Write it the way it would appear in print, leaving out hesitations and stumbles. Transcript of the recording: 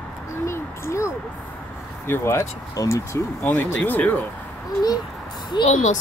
Only two. You're what? Only two. Only two. Only two. Almost.